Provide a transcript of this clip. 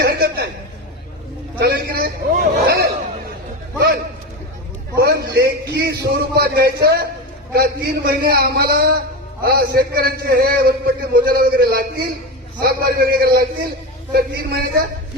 हरकत नाही. चालेल की नाही? चालेल. पण लेखी स्वरूपात द्यायचं का 3 महिने आम्हाला शेतकऱ्यांचे हे वनपट्टे मोजायला वगैरे लागतील, सातबारी वगैरे लागतील, तर 3 महिन्याच्या.